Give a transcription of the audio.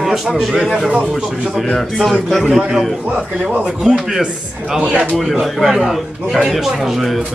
Конечно же, в первую очередь реакция публики вкупе с алкоголем в крови. Конечно же, это